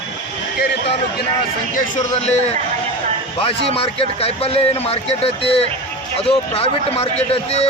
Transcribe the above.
ಹುಕ್ಕೇರಿ ತಾಲೂಕಿನ ಸಂಕೇಶ್ವರದಲ್ಲಿ ಬಾಜಿ ಮಾರ್ಕೆಟ್, ಕಾಯಿಪಲ್ಯ ಏನು ಮಾರ್ಕೆಟ್ ಐತಿ, ಅದು ಪ್ರೈವೇಟ್ ಮಾರ್ಕೆಟ್ ಐತಿ.